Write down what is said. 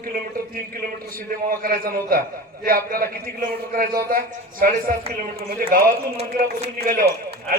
Kilometre 3 kilometre Shinde मामा करायचा नव्हता. ते आपल्याला किती किलोमीटर करायचा होता? 7.5 किलोमीटर. म्हणजे गावातून मंदिरापासून निघालो.